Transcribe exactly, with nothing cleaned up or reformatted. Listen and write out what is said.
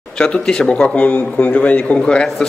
Ciao a tutti, siamo qua con un, con un giovane di Concorezzo.